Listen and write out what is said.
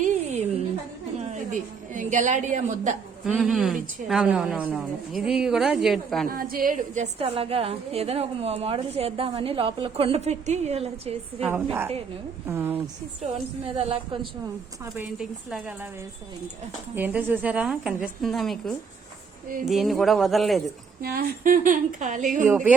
ఇది గలాడియా ముద్ద. అవునవునవునవును, ఇది కూడా jade plant. Jade just అలాగా ఏదైనా ఒక మోడల్ చేద్దామని లోపల కొండ పెట్టి అలా చేసి పెట్టాను. స్టోన్స్ మీద అలా కొంచెం ఆ పెయింటింగ్స్ లాగా అలా వేసాను. ఇంకా ఏంటో చూసారా, కనిపిస్తుందా మీకు? దీన్ని కూడా వదలలేదు. ఖాళీగా. ఇది ఉపయోగ.